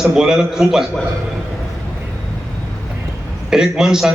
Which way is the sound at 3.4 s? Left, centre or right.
Centre.